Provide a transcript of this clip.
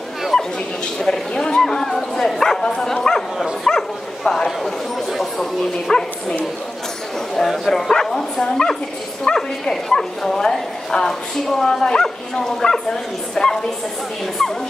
Řidič tvrdil, že má pouze v zavazadlovém prostoru pár kufrů s osobními věcmi. Proto celníci přistoupili ke kontrole a přivolávají kynologa celní správy se svým služebním.